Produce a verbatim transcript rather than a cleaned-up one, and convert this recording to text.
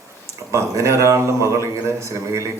അപ്പം അങ്ങനെ ഒരാളുടെ മകൾ ഇങ്ങനെ സിനിമയിലേക്ക്.